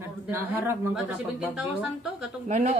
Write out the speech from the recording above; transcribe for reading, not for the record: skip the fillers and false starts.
Naharag man ko na 17,000 to katong Mano.